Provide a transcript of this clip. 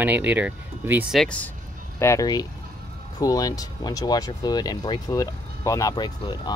8 liter V6, battery, coolant, windshield washer fluid, and brake fluid. Well, not brake fluid.